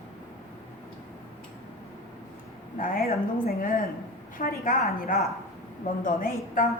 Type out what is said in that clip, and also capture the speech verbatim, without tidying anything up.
나의 남동생은 파리가 아니라 런던에 있다.